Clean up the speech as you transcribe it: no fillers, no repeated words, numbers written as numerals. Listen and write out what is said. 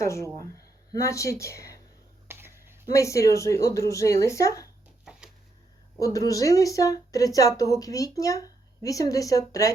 Кажу вам. Значить, ми з Сережею одружилися. Одружилися 30 квітня 83.